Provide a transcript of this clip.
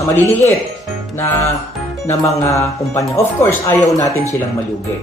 Maliliit na mga kumpanya. Of course, ayaw natin silang malugi.